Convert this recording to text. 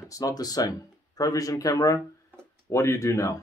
It's not the same. Provision camera, what do you do now?